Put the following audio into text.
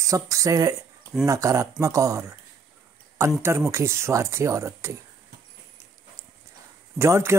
सबसे नकारात्मक और अंतर्मुखी स्वार्थी औरत थी। जॉर्ज के।